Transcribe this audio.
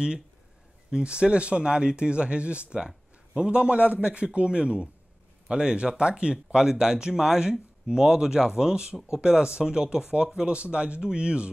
Em selecionar itens a registrar. Vamos dar uma olhada como é que ficou o menu. Olha aí, já está aqui. Qualidade de imagem, modo de avanço, operação de autofoco, velocidade do ISO.